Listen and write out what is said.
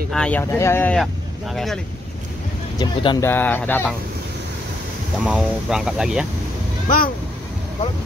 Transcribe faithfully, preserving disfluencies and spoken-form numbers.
Ah ya udah, ya ya ya. Oke. Jemputan udah datang. Kita mau berangkat lagi ya. Bang, kalau.